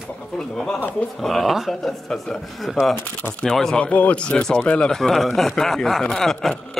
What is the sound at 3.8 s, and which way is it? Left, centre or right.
Speech, left.